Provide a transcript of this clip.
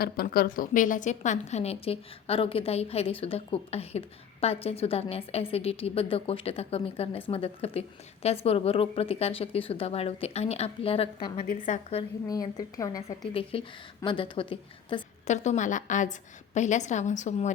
अर्पण करतो. बेलाचे पान खाण्याचे आरोग्यदायी फायदेसुद्धा खूप आहेत. पाचन सुधारण्यास, ॲसिडिटी, बद्धकोष्ठता कमी करण्यास मदत करते. त्याचबरोबर रोगप्रतिकारशक्तीसुद्धा वाढवते आणि आपल्या रक्तामधील साखर ही नियंत्रित ठेवण्यासाठी देखील मदत होते. तर तुम्हाला आज पहिल्या श्रावण सोमवारी.